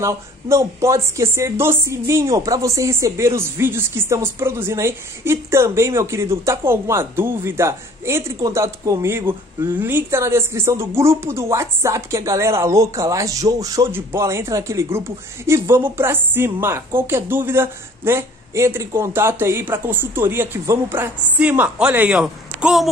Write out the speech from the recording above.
Não pode esquecer do sininho para você receber os vídeos que estamos produzindo aí. E também, meu querido, tá com alguma dúvida? Entre em contato comigo, link tá na descrição do grupo do WhatsApp, que a galera louca lá, show de bola, entra naquele grupo e vamos pra cima. Qualquer dúvida, né? Entre em contato aí pra consultoria que vamos pra cima. Olha aí, ó, como